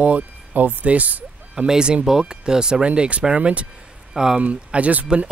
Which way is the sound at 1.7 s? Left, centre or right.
Right.